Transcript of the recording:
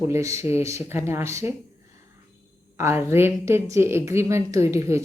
বলে সে সেখানে আসে। আর রেন্টের যে এগ্রিমেন্ট তৈরি হয়েছে।